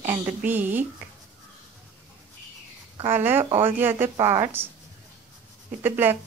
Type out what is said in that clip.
and the beak. Color all the other parts with the black